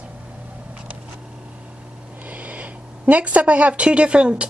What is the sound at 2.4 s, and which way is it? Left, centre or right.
Speech, right.